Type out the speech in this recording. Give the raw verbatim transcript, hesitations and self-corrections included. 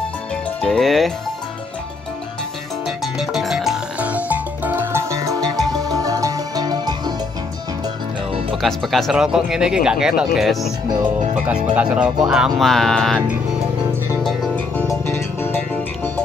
Oke. Nah. Bekas-bekas rokok ngene iki nggak ketok, guys. Loh, bekas-bekas rokok aman.